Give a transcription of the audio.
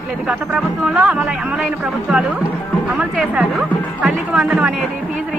లేదు. గత ప్రభుత్వంలో అమలైన ప్రభుత్వాలు అమలు చేశారు. తల్లికి వందనం అనేది, ఫీజు.